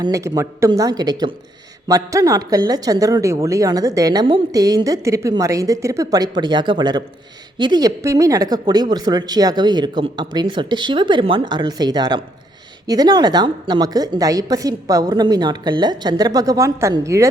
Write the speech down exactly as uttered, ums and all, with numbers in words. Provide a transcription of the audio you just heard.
அன்னைக்கு மட்டும்தான் கிடைக்கும். மற்ற நாட்களில் சந்திரனுடைய ஒளியானது தினமும் தேய்ந்து திருப்பி மறைந்து திருப்பி படிப்படியாக வளரும். இது எப்பயுமே நடக்கக்கூடிய ஒரு சுழற்சியாகவே இருக்கும் அப்படின்னு சொல்லிட்டு சிவபெருமான் அருள் செய்தாராம். இதனால தான் நமக்கு இந்த ஐப்பசி பௌர்ணமி நாட்களில் சந்திர பகவான் தன் இழந்த